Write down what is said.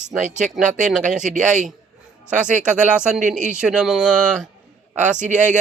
Na i-check natin ang kanyang CDI. Kasi kadalasan din issue ng mga CDI.